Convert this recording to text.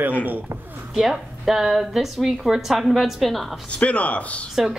Available. Yep. This week we're talking about spin-offs. Spin-offs. So